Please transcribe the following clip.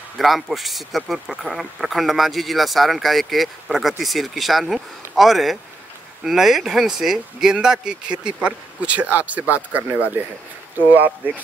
ग्राम post Sitalpur, प्रखंड मांझी, जिला सारण का एक प्रगतिशील किसान हूँ और नए ढंग से गेंदा की खेती पर कुछ आपसे बात करने वाले हैं। तो आप देख।